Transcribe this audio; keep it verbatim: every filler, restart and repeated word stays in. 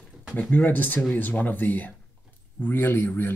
Mackmyra Distillery is one of the really, really